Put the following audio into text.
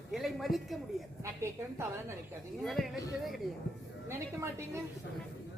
விலை மதிக்க முடியாது. நான் கேட்கறேன்னு தவறா நினைக்காதீங்க. இதுவரை நினைச்சதே கிடையாது. நினைக்க மாட்டீங்க.